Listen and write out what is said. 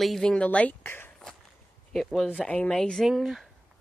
Leaving the lake. It was amazing.